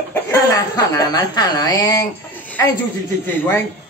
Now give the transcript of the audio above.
Hana, hana, hana, hana, eng. Eng, cu, ci, ci, ci, weng.